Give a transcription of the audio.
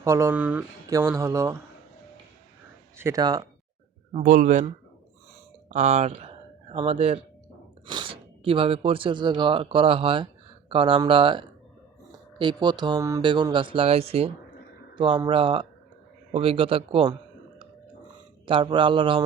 ফলন কেমন হলো সেটা বলবেন। আর আমাদের কিভাবে পরিচর্যা করা হয়, কারণ আমরা এই প্রথম বেগুন গাছ লাগাইছি, তো আমরা অভিজ্ঞতা কম। তারপরে আল্লাহ রহমত।